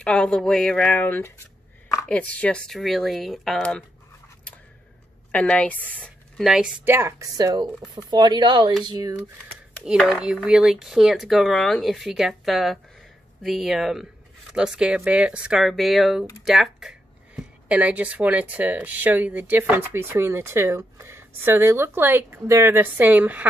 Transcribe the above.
All the way around. It's just really a nice, nice deck. So for $40, you know, you really can't go wrong if you get the Lo Scarabeo deck. And I just wanted to show you the difference between the two. So they look like they're the same height.